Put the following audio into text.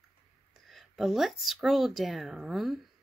But let's scroll down.